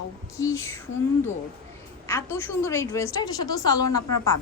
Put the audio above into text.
কি সুন্দর, এত সুন্দর এই ড্রেসটা। এটার সাথেও সালোয়ার আপনারা পাবেন।